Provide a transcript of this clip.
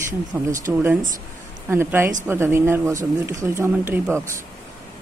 From the students, and the prize for the winner was a beautiful geometry box.